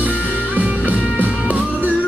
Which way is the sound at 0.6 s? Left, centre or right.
Right.